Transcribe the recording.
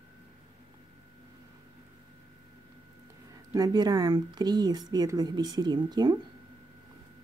Набираем 3 светлых бисеринки.